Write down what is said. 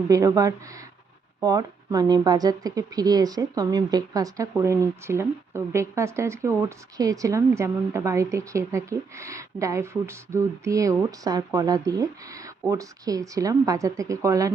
বেরোবার পর মানে বাজার থেকে ফিরে এসে তো আমি ব্রেকফাস্টটা করে নিচ্ছিলাম। তো ব্রেকফাস্টে আজকে ওটস খেয়েছিলাম, যেমনটা বাড়িতে খেয়ে থাকি, ড্রাই ফ্রুটস দুধ দিয়ে ওটস আর কলা দিয়ে ওটস খেয়েছিলাম। বাজার থেকে কলা।